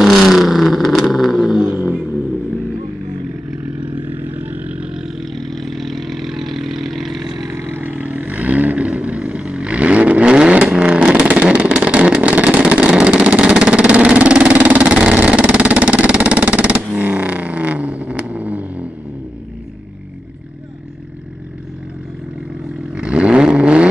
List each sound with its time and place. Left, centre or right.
0.0 s vehicle: centre
4.0 s vehicle: right; by 5.2 s centre
5.3 s vehicle: centre
7.4 s vehicle: right
7.8 s vehicle: right
23.0 s vehicle: right